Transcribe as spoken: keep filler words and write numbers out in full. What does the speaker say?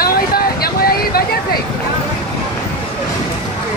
Ya voy a ir, váyase.